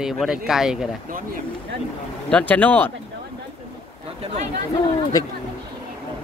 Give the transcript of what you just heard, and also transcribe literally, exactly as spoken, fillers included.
บ่ได้ไกลก็ได้ ดอนชะโนด ดอนชะโนด